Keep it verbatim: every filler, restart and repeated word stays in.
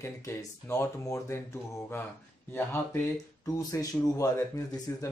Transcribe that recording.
Case not more than two होगा। यहाँ पे टू से शुरू हुआ, that means this is the.